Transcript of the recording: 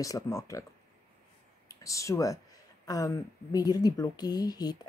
Vreeslik maklik. So, met hierdie blokkie het